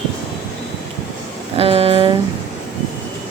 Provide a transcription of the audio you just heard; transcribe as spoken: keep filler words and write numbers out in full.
Uh,